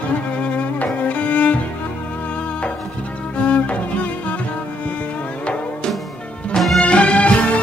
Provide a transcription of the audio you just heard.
(no speech)